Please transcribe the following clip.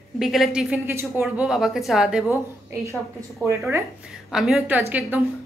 বিকেলে টিফিন কিছু করব, বাবাকে চা দেবো, এই সব কিছু করে টোরে আমিও একটু আজকে একদম।